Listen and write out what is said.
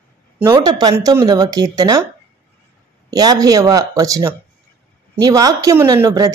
119వ కీర్తన 50వ వచనం. నీ వాక్యము నన్ను.